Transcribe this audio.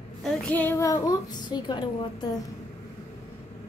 Okay, well, oops, we got the water.